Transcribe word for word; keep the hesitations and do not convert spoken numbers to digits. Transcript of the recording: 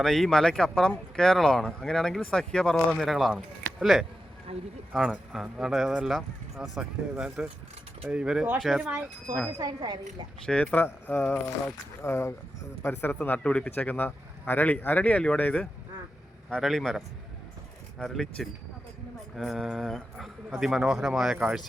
കാരണം ഈ മലയ്ക്കപ്പുറം കേരളമാണ്. അങ്ങനെയാണെങ്കിൽ സഹ്യപർവ്വത നിരകളാണ് അല്ലേ? ആണ്. ആ, അവിടെ അതെല്ലാം ആ സഹ്യ ഇതായിട്ട് ഇവർ ക്ഷേത്ര ക്ഷേത്ര ആ, ആ, പരിസരത്ത് നട്ടുപിടിപ്പിച്ചേക്കുന്ന അരളി, അരളി അല്ലേ ഇവിടെ ഇത്? അരളി മരം, അരളിച്ചെടി. ആ, അതിമനോഹരമായ കാഴ്ച.